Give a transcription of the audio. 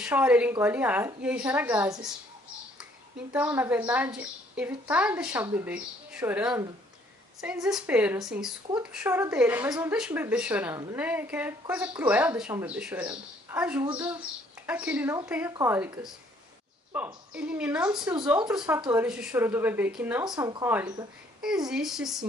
Chora, ele engole ar e aí gera gases. Então, na verdade, evitar deixar o bebê chorando, sem desespero, assim, escuta o choro dele, mas não deixa o bebê chorando, né? Que é coisa cruel deixar um bebê chorando. Ajuda a que ele não tenha cólicas. Bom, eliminando-se os outros fatores de choro do bebê que não são cólica, existe sim